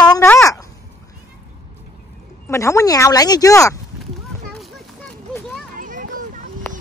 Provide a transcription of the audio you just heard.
Con đó. Mình không có nhào lại nghe chưa?